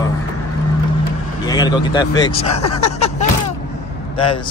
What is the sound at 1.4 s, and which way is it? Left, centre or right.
Speech, centre.